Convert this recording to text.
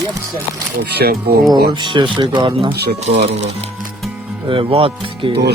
Вообще О, бомба. Вообще шикарно. Шикарно. Ватки.